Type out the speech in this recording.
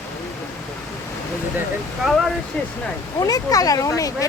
এই যে দেখেন, কালারের শেষ নাই। অনেক কালার, অনেক।